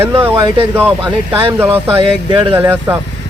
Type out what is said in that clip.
केन्ना हो एटॅक जावप आनी टायम जालो आसा, 1-1:30 जाले आसता.